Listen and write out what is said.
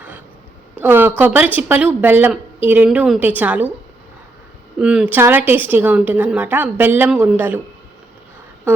కొబ్బరి చిప్పలు, బెల్లం ఈ రెండు ఉంటే చాలు, చాలా టేస్టీగా ఉంటుందన్నమాట బెల్లం ఉండలు.